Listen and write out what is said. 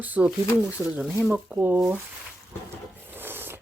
비빔국수도 좀 해먹고.